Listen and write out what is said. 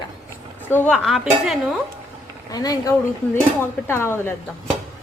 So ఆపేసాను, అయినా ఇంకా ఉడుకుతుంది. మూత పెట్టి అలా వదిలేద్దాం.